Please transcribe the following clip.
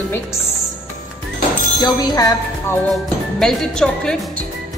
Mix. Here we have our melted chocolate.